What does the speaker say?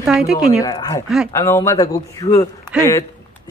具体的に、はい。まだご寄付、